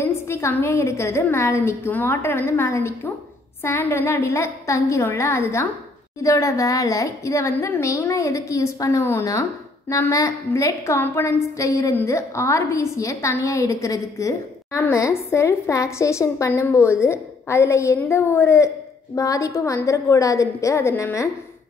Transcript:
Density கம்மியாக இருக்கிறது மேலே நிற்கும், வாட்டர் வந்து மேலே நிற்கும், சாண்ட் வந்து அடியில் தங்கிரும்ல, அதுதான் இதோட வேலை. இதை வந்து மெயினாக எதுக்கு யூஸ் பண்ணுவோன்னா, நம்ம பிளட் காம்போனன்ட்ஸ்கிட்ட இருந்து ஆர்பிசியை தனியாக எடுக்கிறதுக்கு. நம்ம செல் ஃப்ராக்சேஷன் பண்ணும்போது அதில் எந்த ஒரு பாதிப்பும் வந்துடக்கூடாதுன்ட்டு அதை நம்ம